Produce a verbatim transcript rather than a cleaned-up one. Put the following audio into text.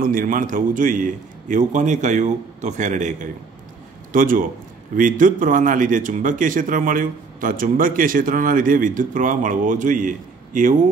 નિર્માણ થવું જોઈએ એવું કોને કહ્યું? તો ફેરેડે કહ્યું. તો જુઓ, વિદ્યુત પ્રવાહના લીધે ચુંબકીય ક્ષેત્ર મળ્યું, તો આ ચુંબકીય ક્ષેત્રના લીધે વિદ્યુત પ્રવાહ મળવો જોઈએ એવું.